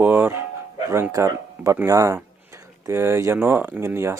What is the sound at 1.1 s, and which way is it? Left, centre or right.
Speech, right.